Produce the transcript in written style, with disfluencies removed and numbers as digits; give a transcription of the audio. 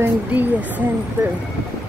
Buendia Center.